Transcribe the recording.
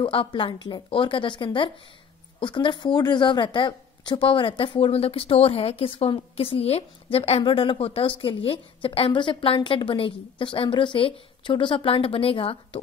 A plantlet. और क्या होता है उसके अंदर फूड रिजर्व रहता है, छुपा हुआ रहता है फूड, मतलब कि स्टोर है किस फॉर्म, किस लिए, जब एम्ब्रियो डेवलप होता है उसके लिए। जब एम्ब्रियो से प्लांटलेट बनेगी, जब एम्ब्रियो से छोटा सा प्लांट बनेगा तो।